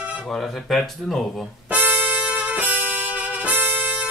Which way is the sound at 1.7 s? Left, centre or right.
Right.